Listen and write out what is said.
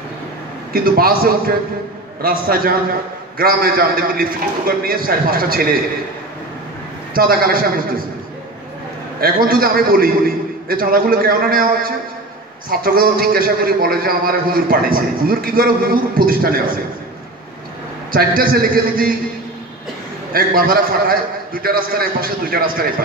কিন্তু বাসে উঠে রাস্তায় যান, গ্রামে যান, দেখবেন লিপস্টিক দোকান নিয়ে 4-5টা ছেলে চাঁদা কালেকশন করতেছে। এখন যদি আমি বলি এই চাঁদাগুলো কেন নেওয়া হচ্ছে, ছাত্রকে যখন জিজ্ঞাসা করি বলে যে আমার হুজুর পাঠিয়েছে। হুজুর কি করে? হুজুর প্রতিষ্ঠানে আছে। 4টা ছেলেকে যদি এক বাজারে ফাটায়, দুইটা রাস্তার এপাশে দুইটা রাস্তার এপাশে।